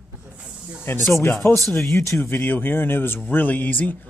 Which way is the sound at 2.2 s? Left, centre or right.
Left.